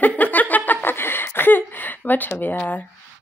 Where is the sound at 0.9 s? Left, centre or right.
Left.